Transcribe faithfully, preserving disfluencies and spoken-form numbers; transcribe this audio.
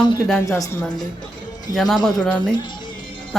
Dance చేస్తుందండి. జనాభా చూడండి.